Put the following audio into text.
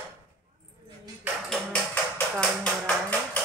काम हो रहा है।